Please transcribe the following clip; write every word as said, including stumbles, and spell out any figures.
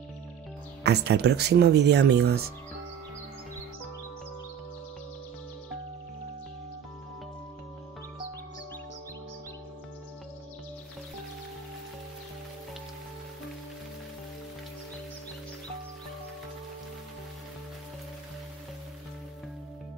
Hasta el próximo vídeo, amigos.